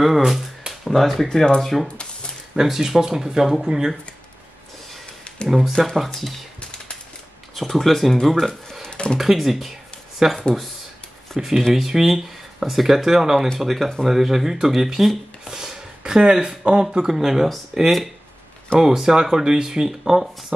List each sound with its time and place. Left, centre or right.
0.0 s speech: centre
2.6 s speech: centre
5.7 s speech: centre
5.9 s speech: centre
7.5 s speech: centre
8.9 s a sound: left
9.2 s speech: centre
15.4 s a sound: centre
16.0 s speech: right
17.0 s speech: centre